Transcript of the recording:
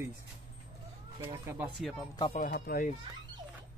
Vou pegar aqui a bacia pra botar pra levar pra eles.